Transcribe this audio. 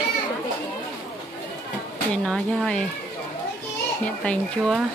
Ces no yog niam tais Ntsuab.